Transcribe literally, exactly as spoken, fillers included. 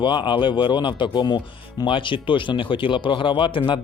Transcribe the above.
Але Верона в такому матчі точно не хотіла програвати. На